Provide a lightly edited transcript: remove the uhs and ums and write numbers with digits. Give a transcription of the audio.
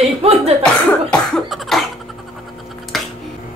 Mundo tayo.